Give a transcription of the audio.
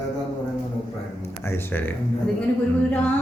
എന്ന് പറയുന്ന ഡോക്ടറായിരുന്നു. അത് ശരി. അതിങ്ങനെ കുരുകുരാ.